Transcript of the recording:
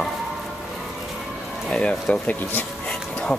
I don't think he's.